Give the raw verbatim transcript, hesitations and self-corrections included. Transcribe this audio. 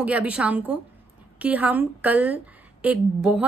हो गया अभी शाम को कि हम कल एक बहुत।